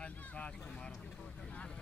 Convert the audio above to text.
सास को मारो।